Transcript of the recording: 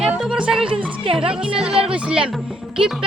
এত বড় সাইকেল কিনছিস কেডা? কিনে দিবার কইছিলাম। কিপটা।